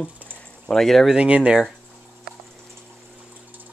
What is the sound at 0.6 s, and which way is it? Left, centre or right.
Speech, centre.